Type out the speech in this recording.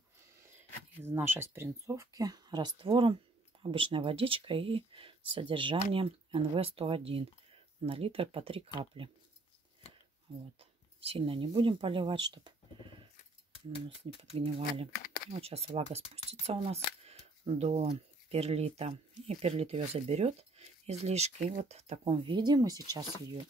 Из нашей спринцовки раствором, обычной водичкой и содержанием НВ-101 на литр по 3 капли. Вот. Сильно не будем поливать, чтобы у нас не подгнивали. Вот сейчас влага спустится у нас до перлита. И перлит ее заберет излишки. И вот в таком виде мы сейчас ее